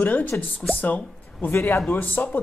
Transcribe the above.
Durante a discussão, o vereador só